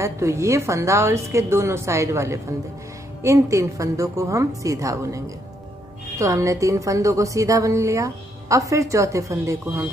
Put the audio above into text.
तो ये फंदा और इसके दोनों साइड वाले फंदे, इन तीन फंदों को हम सीधा बुनेंगे। तो हमने तीन फंदों को सीधा बुन लिया। अब फिर चौथे फंदे को हम